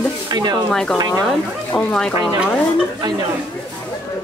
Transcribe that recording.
I know. Oh my god. Oh my god. I know.